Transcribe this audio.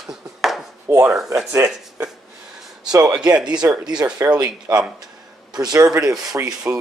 Water, that's it. So again, these are fairly preservative-free foods.